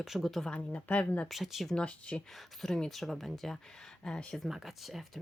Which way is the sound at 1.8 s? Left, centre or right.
Left.